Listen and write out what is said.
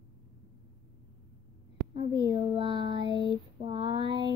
I'll be a lifeline.